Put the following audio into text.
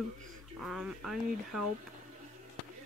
I need help.